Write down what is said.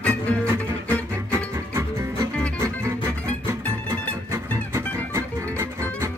(no speech)